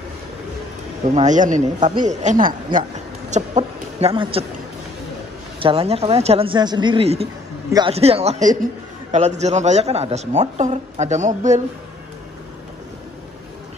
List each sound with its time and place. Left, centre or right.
1.1 s speech: right
5.6 s a woman's voice: centre